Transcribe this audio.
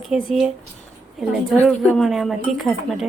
નાખીએ છીએ, એટલે જરૂર પ્રમાણે આમાં તીખાસ માટે.